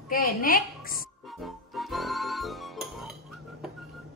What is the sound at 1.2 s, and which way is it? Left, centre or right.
Music, centre.